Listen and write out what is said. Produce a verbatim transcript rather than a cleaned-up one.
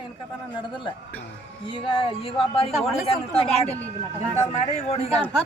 ಇನ್ಕತನ ನಡೆದಿಲ್ಲ. ಈಗ ಈಗ ಒಬ್ಬ ಈಗ ಓಡಿಗ ಇಂಥದ್ ಮಾಡಿ ಇಂಥದ್ ಮಾಡಿ ಓಡಿಗ.